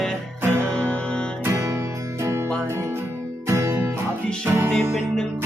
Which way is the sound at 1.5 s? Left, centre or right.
Right.